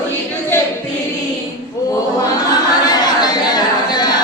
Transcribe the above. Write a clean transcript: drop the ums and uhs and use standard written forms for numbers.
ఇటు చెప్పిరి ఓ మహారాజా.